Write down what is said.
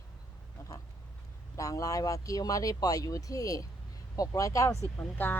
นะคะ ด่างลายวากิวมารีปล่อยอยู่ที่690เหมือนกัน